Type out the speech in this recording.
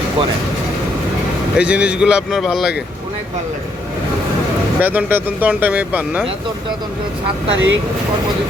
করে। এই জিনিসগুলো আপনার ভাল লাগে? অনেক ভালো লাগে। বেতন টেতন তো অন টাইমে পান না? বেতন টেতন 7 তারিখ কর্মদিন।